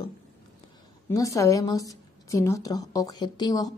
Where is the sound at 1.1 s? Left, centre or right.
Centre.